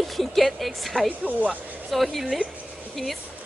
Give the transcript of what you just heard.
He get excited too, so he lift his.